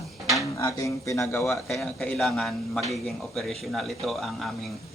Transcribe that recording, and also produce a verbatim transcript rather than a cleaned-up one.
Ang aking pinagawa, kaya kailangan magiging operational ito ang aming.